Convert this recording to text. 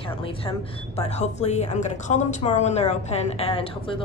Can't leave him, but hopefully I'm gonna call them tomorrow when they're open, and hopefully they'll